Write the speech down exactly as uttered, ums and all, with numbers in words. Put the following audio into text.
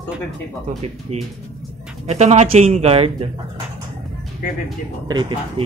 two fifty po. two fifty. Ito mga chain guard. three fifty po. three fifty.